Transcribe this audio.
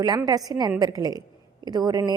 துலாம் ராசி நண்பர்களே, இது ஒரு